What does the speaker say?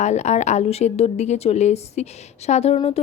আর আলু সেদ্ধর দিকে চলে এসেছি। সাধারণত।